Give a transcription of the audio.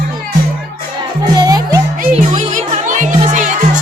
এই ওই পাগলাই তো।